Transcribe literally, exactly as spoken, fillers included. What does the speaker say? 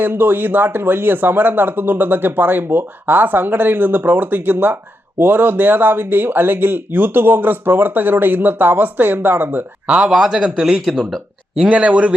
എന്തോ ഈ നാട്ടിൽ വലിയ സമരം നടത്തുന്നുണ്ടെന്നൊക്കെ പറയുമ്പോൾ ആ സംഘടനയിൽ നിന്ന് പ്രവർത്തിക്കുന്ന ഓരോ നേതാവിന്റെയും അല്ലെങ്കിൽ യൂത്ത് കോൺഗ്രസ് പ്രവർത്തകരുടെ ഇന്നത്തെ അവസ്ഥ എന്താണെന്ന് ആ വാചകം തെളിയിക്കുന്നുണ്ട്. ഇങ്ങനെ ഒരു.